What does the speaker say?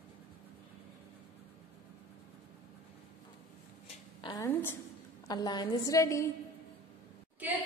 And our lion is ready. Kids.